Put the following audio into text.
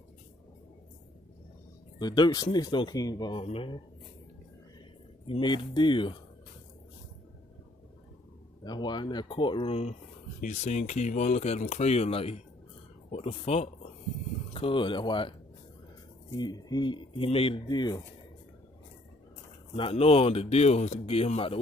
The Dirt snitched on King Von, man. He made a deal. That's why in that courtroom, he seen King Von look at him crazy like, what the fuck? Cause that's why he made a deal. Not knowing the deal was to get him out the